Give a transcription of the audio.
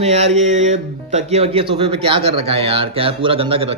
यार ये तकिए वकिए सोफे पे क्या कर रखा है यार, क्या पूरा गंदा कर रखा।